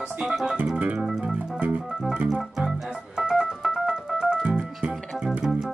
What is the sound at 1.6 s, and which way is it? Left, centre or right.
Organ, right.